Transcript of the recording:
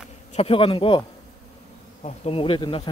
잡혀가는 거. 아, 너무 오래됐나?